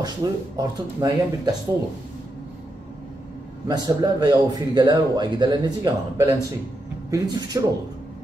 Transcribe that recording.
Başlı artıq müəyyən bir dəstə olur. Məzhəblər və ya o firqələr, o əqidələr necə yaranır? Beləncə, birinci fikir olur.